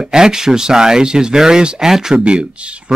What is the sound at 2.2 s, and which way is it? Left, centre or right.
Speech, right.